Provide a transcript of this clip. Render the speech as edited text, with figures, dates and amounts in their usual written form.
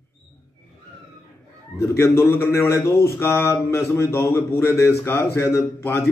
जबकि आंदोलन करने वाले तो उसका मैं समझता हूं कि पूरे देश का शायद 5 ही।